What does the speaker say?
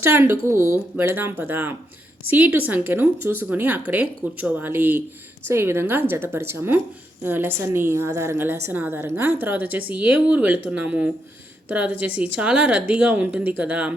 స్టాండుకు వెళదాం పదా. సీటు సంఖ్యను చూసుకుని అక్కడే కూర్చోవాలి. సో ఈ విధంగా జతపరిచాము లెసన్ ఆధారంగా. తర్వాత వచ్చేసి ఏ ఊరు వెళుతున్నాము. తర్వాత వచ్చేసి చాలా రద్దీగా ఉంటుంది కదా.